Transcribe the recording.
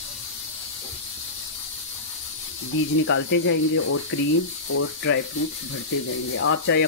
बीज निकालते जाएंगे और क्रीम और ड्राई फ्रूट भरते जाएंगे। आप चाहे।